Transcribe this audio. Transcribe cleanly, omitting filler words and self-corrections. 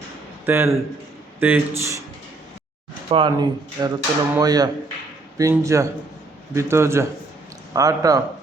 তেল, তেজ। পানি, এর অর্থ হলো ময়া, পিঞ্জা, বিতজা। আটা।